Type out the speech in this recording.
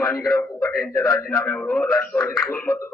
माणिकराव कोकाटे यांच्या राजीनाम्यावरून राष्ट्रवादीत दोन मत.